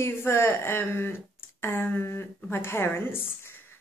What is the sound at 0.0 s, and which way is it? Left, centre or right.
Speech, left.